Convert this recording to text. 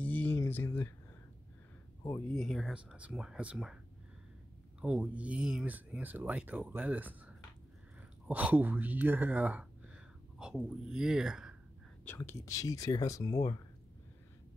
Yeah, Miss Hanson. Oh yeah, here, have some more, have some more. Oh yeah, Miss Hanson like the lettuce. Oh yeah. Oh yeah. Chunky cheeks here, have some more.